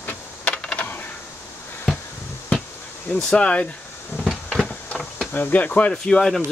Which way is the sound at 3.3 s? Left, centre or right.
Left.